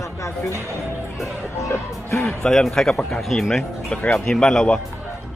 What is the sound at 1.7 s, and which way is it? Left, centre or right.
Speech, left.